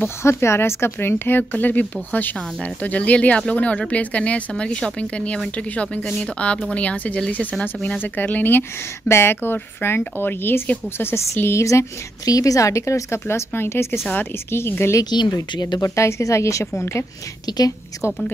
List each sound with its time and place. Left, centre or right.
0.2 s a woman's voice: left
9.1 s a woman's voice: left
12.3 s a woman's voice: left
15.0 s a woman's voice: left
16.7 s a woman's voice: left
17.5 s a woman's voice: left